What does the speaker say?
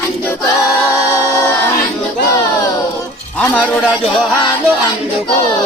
అందుకో అందుకో అమరుడ జోహార్లు అందుకో.